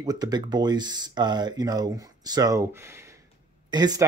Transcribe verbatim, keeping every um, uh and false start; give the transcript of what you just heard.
With the big boys, uh, you know, so his